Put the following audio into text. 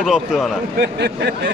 Uryapti mana.